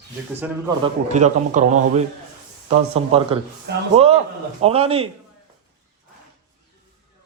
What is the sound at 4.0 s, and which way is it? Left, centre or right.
A man's voice, centre.